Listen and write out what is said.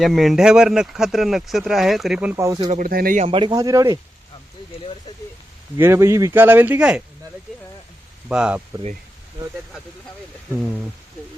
या मेंढ्यावर नक्षत्र नक्षत्र आहे, तरी पण पाऊस एवढा पडत आहे. नाही, आंबाडी कोणाची रावडे? आमचे गेल्या वर्षाची. गेले ही विका लावेल ती काय? उन्हाळ्याची हा. बापरे. त्यात भातूत.